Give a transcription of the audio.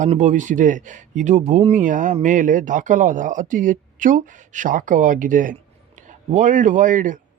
ಅನುಭವಿಸಿದೆ. ಇದು ಭೂಮಿಯ ಮೇಲೆ ದಾಖಲಾದ ಅತಿ ಹೆಚ್ಚು ಶಾಖವಾಗಿದೆ. World wide.